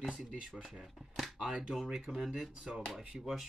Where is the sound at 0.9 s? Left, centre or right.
Centre.